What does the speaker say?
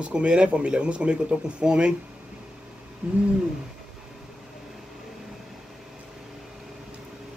Vamos comer, né, família? Vamos comer que eu tô com fome, hein?